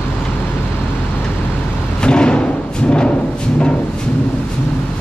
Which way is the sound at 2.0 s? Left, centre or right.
Centre.